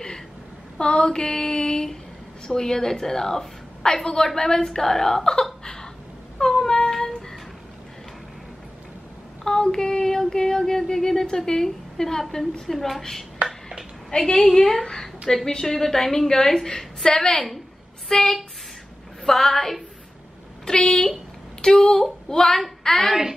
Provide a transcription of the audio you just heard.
Okay, so yeah, that's enough. I forgot my mascara. Oh man. Okay, that's okay. It happens in rush. Okay, yeah. Let me show you the timing, guys. 7, 6, 5, 3, 2, 1, and